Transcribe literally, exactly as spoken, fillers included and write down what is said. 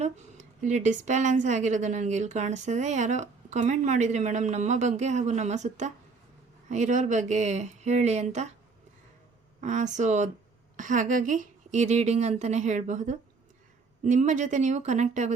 ಇಲ್ಲಿ ಡಿಸ್ಬ್ಯಾಲೆನ್ಸ್ ಆಗಿರೋದು ನನಗೆ ಇಲ್ಲಿ ಕಾಣಿಸ್ತದೆ. ಯಾರೋ ಕಮೆಂಟ್ ಮಾಡಿದ್ರಿ, ಮೇಡಮ್, ನಮ್ಮ ಬಗ್ಗೆ ಹಾಗೂ ನಮ್ಮ ಸುತ್ತ ಇರೋರ ಬಗ್ಗೆ ಹೇಳಿ ಅಂತ. ಸೊ ಹಾಗಾಗಿ ಈ ರೀಡಿಂಗ್ ಅಂತಲೇ ಹೇಳಬಹುದು. ನಿಮ್ಮ ಜೊತೆ ನೀವು ಕನೆಕ್ಟ್ ಆಗೋದು.